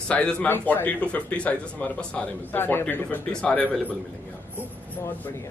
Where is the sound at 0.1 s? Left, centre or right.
Centre.